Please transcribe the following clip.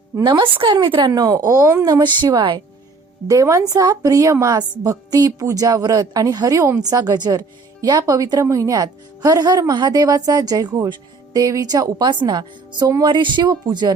नमस्कार मित्रांनो, ओम नम शिवाय. देवांचा प्रिय मास, भक्ती, पूजा, व्रत आणि हरिओमचा गजर. या पवित्र महिन्यात हर हर महादेवाचा जयघोष, देवीच्या उपासना, सोमवारी शिवपूजन.